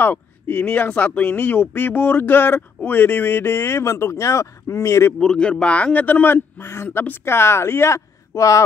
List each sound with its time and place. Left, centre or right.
0.0 s speech: left
5.2 s speech: centre; by 8.6 s left